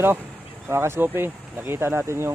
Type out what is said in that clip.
No, mga kaskopi, nakita natin yung